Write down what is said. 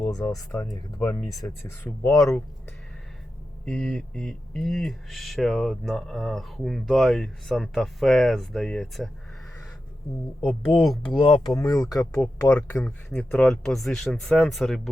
За останніх 2 місяці Subaru. І ще одна Hyundai Santa Fe, здається. У обох була помилка по Parking Neutral Position Sensor. І